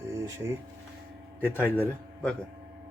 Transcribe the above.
Şeyi detayları. Bakın.